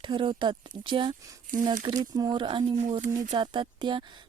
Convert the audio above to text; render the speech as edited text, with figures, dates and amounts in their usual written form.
ठरवतात. ज्या नगरीत मोर आणि मोरणी जातात त्या.